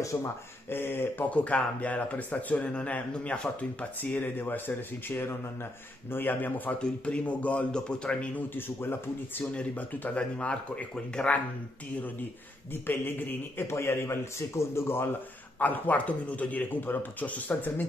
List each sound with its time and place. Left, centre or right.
0.0 s speech: left
0.7 s a man's voice: left
1.3 s a man's voice: centre
6.8 s a man's voice: centre
8.5 s a man's voice: left
9.5 s a man's voice: left
12.8 s a man's voice: left
13.7 s a man's voice: left
15.6 s a man's voice: left